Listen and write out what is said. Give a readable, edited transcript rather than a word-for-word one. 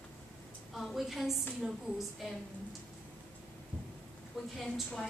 We can see the goods and we can try.